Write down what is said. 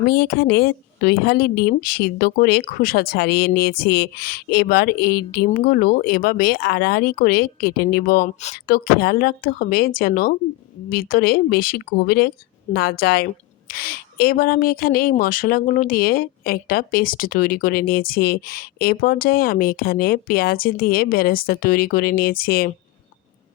আমি এখানে 2 হালি ডিম সিদ্ধ করে খোসা ছাড়িয়ে নিয়েছি। এবার এই ডিমগুলো এভাবে আড়াআড়ি করে কেটে নিব। তো খেয়াল রাখতে হবে যেন ভিতরে বেশি গভীরে না যায়। এবার আমি এখানে এই মশলাগুলো দিয়ে একটা পেস্ট তৈরি করে নিয়েছি। এ পর্যায়ে আমি এখানে পেঁয়াজ দিয়ে বেরেস্তা তৈরি করে নিয়েছি।